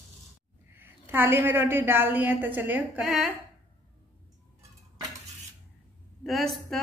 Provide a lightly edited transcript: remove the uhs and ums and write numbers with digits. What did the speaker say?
थाली में रोटी डाल दी है, तो चलिए दोस्तों।